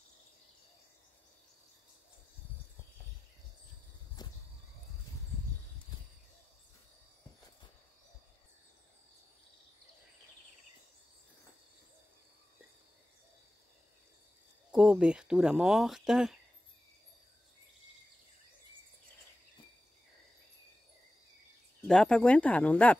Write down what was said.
Cobertura morta. Dá pra aguentar, não dá,